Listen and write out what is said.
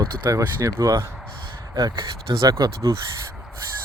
Tutaj właśnie była, jak ten zakład był w